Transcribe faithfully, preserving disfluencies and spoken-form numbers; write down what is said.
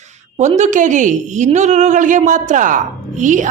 ಒಂದು K G ಇನ್ನೂರು ರುಗಳಿಗೆ ಮಾತ್ರ. ಈ.